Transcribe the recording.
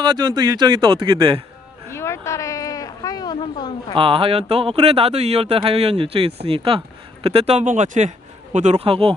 가지고는 또 일정이 또 어떻게 돼? 2월 달에 하이원 한번 가요. 아, 하이원 또? 그래, 나도 2월 달 하이원 일정 있으니까 그때 또 한번 같이 보도록 하고.